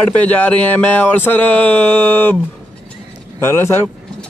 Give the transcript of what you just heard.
पे जा रहे हैं मैं और सरब। हेलो सरब।